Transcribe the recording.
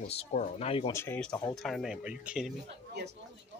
Was Squirrel. Now you're gonna change the whole entire name. Are you kidding me? Yes.